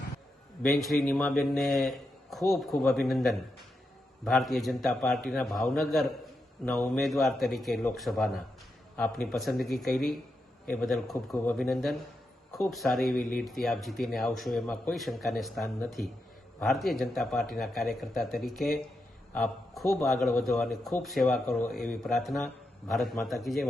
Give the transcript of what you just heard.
બેન શ્રી નીમાબેનને ખૂબ ખૂબ અભિનંદન. ભારતીય જનતા પાર્ટીના ભાવનગરના ઉમેદવાર તરીકે લોકસભાના આપની પસંદગી કરી એ બદલ ખૂબ ખૂબ અભિનંદન. ખૂબ સારી એવી લીડથી આપ જીતીને આવશો એમાં કોઈ શંકાને સ્થાન નથી. ભારતીય જનતા પાર્ટીના કાર્યકર્તા તરીકે આપ ખૂબ આગળ વધો અને ખૂબ સેવા કરો એવી પ્રાર્થના. ભારત માતા કી જય.